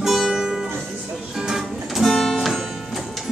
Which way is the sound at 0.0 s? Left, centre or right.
Centre.